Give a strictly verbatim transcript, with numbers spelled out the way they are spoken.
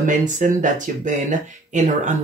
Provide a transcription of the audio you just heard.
Mensen dat je bent in een.